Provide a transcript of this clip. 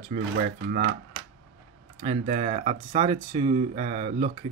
To move away from that. And I've decided to look.